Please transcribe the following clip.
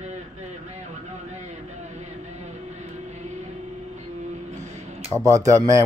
How about that man